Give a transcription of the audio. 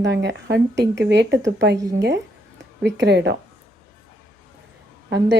தாங்க ஹண்டிங்க்கு வேட்டை துப்பாக்கிங்க விற்கிற இடம். அந்த.